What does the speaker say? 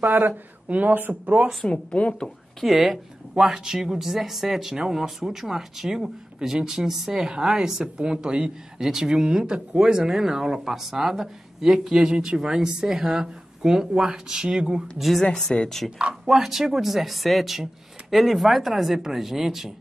Para o nosso próximo ponto, que é o artigo 17, né? O nosso último artigo, para a gente encerrar esse ponto aí. A gente viu muita coisa, né, na aula passada, e aqui a gente vai encerrar com o artigo 17. O artigo 17, ele vai trazer para a gente,